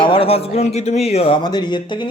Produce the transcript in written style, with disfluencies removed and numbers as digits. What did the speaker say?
Rubber ভাসগুলো কি তুমি আমাদের ইয়ের থেকে?